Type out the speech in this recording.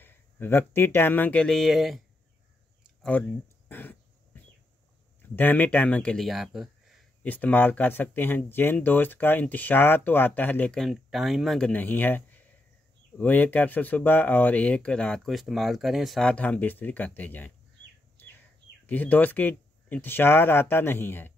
वक्ती टाइमिंग के लिए और दायमी टाइमिंग के लिए आप इस्तेमाल कर सकते हैं। जिन दोस्त का इंतशार तो आता है लेकिन टाइमिंग नहीं है, वो एक कैप्सूल सुबह और एक रात को इस्तेमाल करें, साथ हम बिस्तरी करते जाएं। किसी दोस्त की इंतशार आता नहीं है।